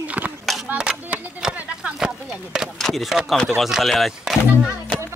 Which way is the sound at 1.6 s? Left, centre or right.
Centre.